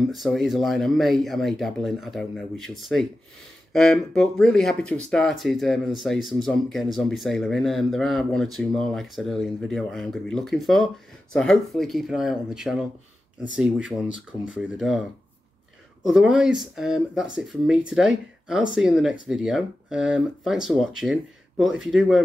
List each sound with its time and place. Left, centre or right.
0.1 s speech: centre
16.0 s speech: centre